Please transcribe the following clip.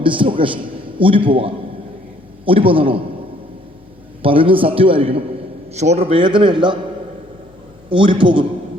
Dislocation, ഊരിപ്പോവാ. ഊരിപ്പോന്നാണോ പറയുന്നത്? സത്യമായിരിക്കണം. Shoulder വേദനയല്ല, ഊരിപ്പോകുന്നു.